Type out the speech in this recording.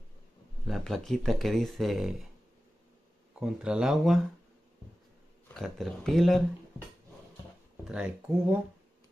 La plaquita que dice contra el agua, Caterpillar, trae cubo.